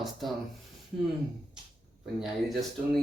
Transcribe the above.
അവസ്ഥ. അപ്പം ഞാൻ ഇത് ജസ്റ്റ് ഒന്ന്.